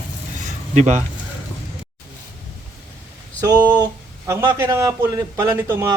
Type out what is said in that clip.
'Di ba? So, ang makina nga po pala nito mga